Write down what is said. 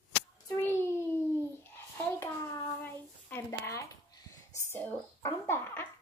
Three. Hey guys, I'm back. So I'm back.